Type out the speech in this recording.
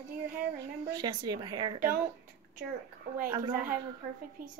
Do your hair, remember? She has to do my hair. Don't jerk away, because I have a perfect piece.